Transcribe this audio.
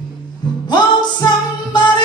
Won't somebody